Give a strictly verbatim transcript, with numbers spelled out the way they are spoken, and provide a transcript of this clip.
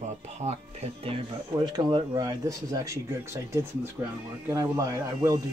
A pock pit there, but we're just gonna let it ride. This is actually good because I did some of this groundwork, and I lied. I will do.